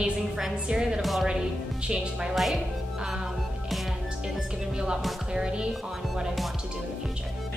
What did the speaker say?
Amazing friends here that have already changed my life, and it has given me a lot more clarity on what I want to do in the future.